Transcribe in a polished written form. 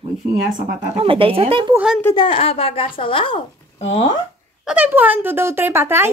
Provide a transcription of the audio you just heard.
Vou enfiar essa batata aqui dentro. Mas daí você tá empurrando tudo a bagaça lá, ó. Hã? Você tá empurrando tudo o trem pra trás?